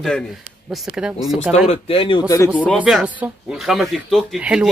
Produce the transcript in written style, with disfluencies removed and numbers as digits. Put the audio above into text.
تاني. بص كده، بص والمستورد تاني وتالت ورابع. بصوا. والخامه تيك توك. حلو.